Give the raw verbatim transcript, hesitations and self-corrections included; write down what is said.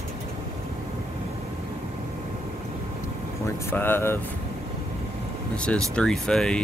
Point five. This is three phase.